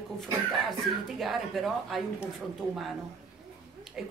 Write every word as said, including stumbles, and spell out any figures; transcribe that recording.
Confrontarsi, litigare, però hai un confronto umano. E